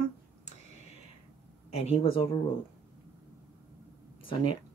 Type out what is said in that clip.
And he was overruled. So